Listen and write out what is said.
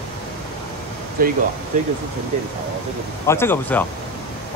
这个是沉淀槽啊，这个哦，这个不是啊。